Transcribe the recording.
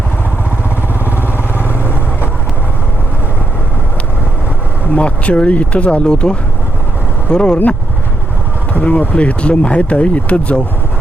मागच्या वेळी इथंच आलो होतो, बरोबर ना? तर मग आपलं इथलं माहीत आहे, इथंच जाऊ.